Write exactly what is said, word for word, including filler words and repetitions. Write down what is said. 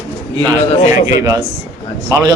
গিরিবাজ আছে। হ্যাঁ, গিরিবাজ। আচ্ছা। ভালো।